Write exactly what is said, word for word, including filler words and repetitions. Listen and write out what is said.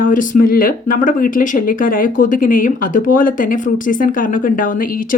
ആ ഒരു സ്മെല്ല് നമ്മുടെ വീട്ടിലെ ശല്യക്കാരായ കൊതുകിനെയും അതുപോലെ തന്നെ ഫ്രൂട്ട് സീസൺ കാരണമൊക്കെ ഉണ്ടാവുന്ന ഈച്ച.